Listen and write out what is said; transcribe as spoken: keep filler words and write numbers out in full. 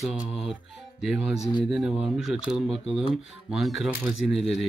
Dev hazinede ne varmış açalım bakalım. Minecraft hazineleri.